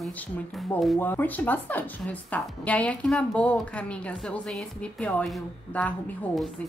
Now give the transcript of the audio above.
Muito boa. Curti bastante o resultado. E aí aqui na boca, amigas, eu usei esse Lip Oil da Ruby Rose.